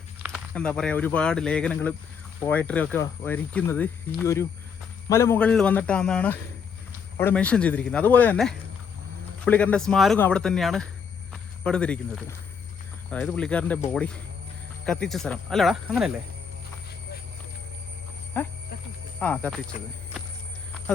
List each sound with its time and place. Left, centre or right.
0.2 s speech: centre
11.3 s a sound: centre
13.1 s speech: centre
18.3 s speech: centre
19.7 s speech: left